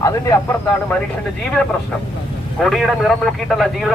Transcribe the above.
അതിന്റെ അപ്പുറത്താണ് മനുഷ്യന്റെ ജീവിത പ്രശ്നം. കൊടിയുടെ നിറം നോക്കിയിട്ടല്ല ജീവിതം.